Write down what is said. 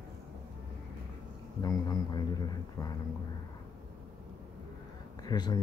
영상 관리를 할 줄 아는 거야. 그래서.